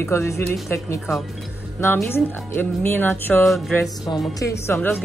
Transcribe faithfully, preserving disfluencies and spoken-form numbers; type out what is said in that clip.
Because it's really technical. Now I'm using a miniature dress form, okay? So I'm just